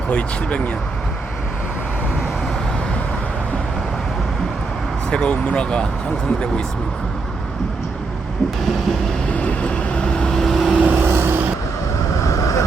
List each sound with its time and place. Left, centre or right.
0.1 s speech: left
5.1 s speech: centre
9.4 s vehicle: centre
10.7 s vehicle: centre
11.0 s vehicle: right
12.2 s vehicle: left